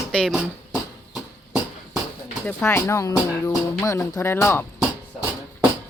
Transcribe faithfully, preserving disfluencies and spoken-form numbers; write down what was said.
เต็ม เสื้อผ้าน้องนุ่งอยู่เมื่อหนึ่งเท่าได้รอบ สองนะ